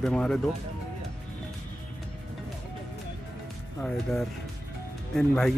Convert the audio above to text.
हमारे दो। इधर इन भाई।